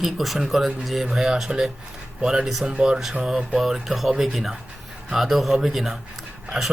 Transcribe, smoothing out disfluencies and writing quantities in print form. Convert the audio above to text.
Question করেন যে ভাইয়া আসলে 1 ডিসেম্বর পরীক্ষা হবে কি না, আদৌ হবে কি না। আসলে।